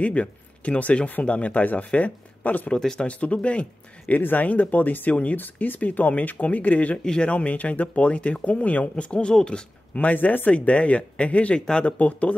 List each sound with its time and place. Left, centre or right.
0.0 s speech: left
2.7 s speech: centre
4.2 s speech: left; by 9.7 s centre
9.9 s speech: left